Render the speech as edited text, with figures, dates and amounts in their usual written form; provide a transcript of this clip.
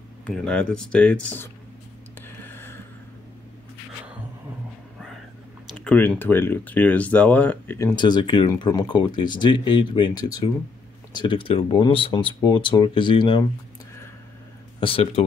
United States. Current value $3 US. Enter the current promo code is DA22. Select your bonus on sports or casino. Accept all.